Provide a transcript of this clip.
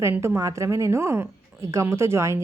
Front మాత్రమే నేను గమ్ముతో join.